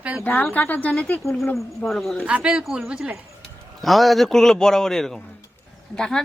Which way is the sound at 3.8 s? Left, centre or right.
Centre.